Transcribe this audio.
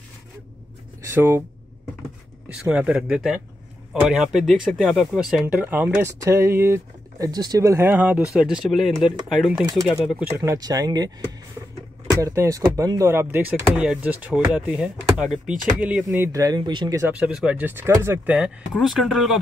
सो इसको यहाँ पे रख देते हैं। और यहाँ पे देख सकते हैं, यहाँ पे आपके पास centre arm rest है, ये एडजस्टेबल है। हाँ दोस्तों एडजस्टेबल है अंदर। I don't think so कि आप यहाँ पे कुछ रखना चाहेंगे। करते हैं इसको बंद और आप देख सकते हैं ये एडजस्ट हो जाती है आगे पीछे के लिए। अपनी ड्राइविंग पोजीशन के हिसाब से आप इसको एडजस्ट कर सकते हैं। क्रूज कंट्रोल का।